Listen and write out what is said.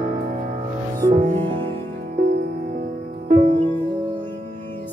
Sweet Holy.